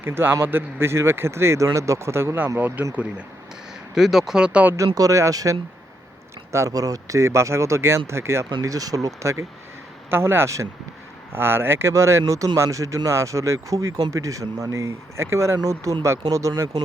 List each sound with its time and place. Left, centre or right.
0.0 s a man's voice: right
2.6 s a man's voice: right
3.9 s speech: centre
4.8 s speech: right
6.7 s speech: right
8.7 s speech: right
10.1 s speech: right